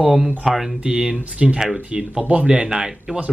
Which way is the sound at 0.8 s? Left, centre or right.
Centre.